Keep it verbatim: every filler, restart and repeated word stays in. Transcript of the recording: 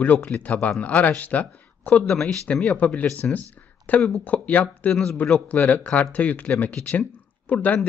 Blockly tabanlı araçla kodlama işlemi yapabilirsiniz. Tabi bu yaptığınız blokları karta yüklemek için buradan.